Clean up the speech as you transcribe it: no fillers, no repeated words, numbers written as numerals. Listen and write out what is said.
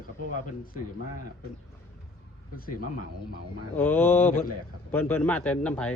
ครับเพราะว่าเพิ่นซื้อมาเพิ่นซื้อมาเหมามา โอ้ แรกๆครับ เพิ่นมาแต่น้ำไผ